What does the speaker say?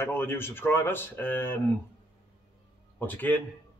All the new subscribers. Once again,